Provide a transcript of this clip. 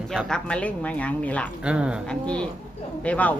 เกี่ยวกับมะเร็งมาหยังนี่ล่ะ เออ อันที่ได้เว้า